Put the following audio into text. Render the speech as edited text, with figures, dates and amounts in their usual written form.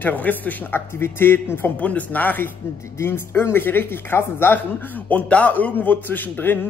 Terroristischen Aktivitäten vom Bundesnachrichtendienst, irgendwelche richtig krassen Sachen und da irgendwo zwischendrin